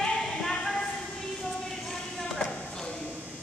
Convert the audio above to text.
And that person, please go get a tiny jump rope.